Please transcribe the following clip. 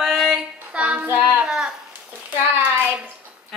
Thumbs up. Subscribe.